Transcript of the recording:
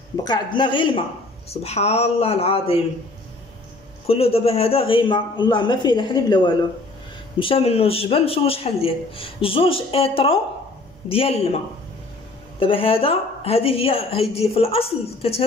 بقى عندنا غير الماء، سبحان الله العظيم. كله دابا هذا غير ماء، والله ما فيه لا حليب لا والو. مشى منه الجبن. شوفوا شحال ديال 2 ايترو ديال الماء. دابا هذه هي هيدي في الأصل.